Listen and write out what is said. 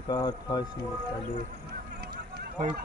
का 28 में।